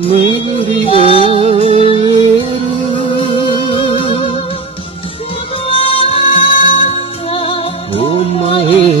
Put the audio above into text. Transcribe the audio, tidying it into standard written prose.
巡り会える。お前。